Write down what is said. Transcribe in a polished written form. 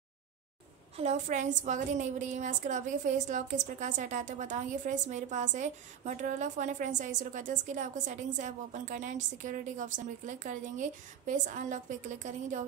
Hello friends, स्वागत है नई वीडियो में। आज के टॉपिक है फेस लॉक किस प्रकार से हटाते बताऊंगी। फ्रेंड्स मेरे पास है मोटोरोला फ़ोन है। फ्रेंड्स आइए शुरू करते हैं। इसके लिए आपको settings app open करना है एंड सिक्योरिटी के ऑप्शन पर क्लिक कर देंगे, फेस अनलॉक पे क्लिक करेंगे। जो।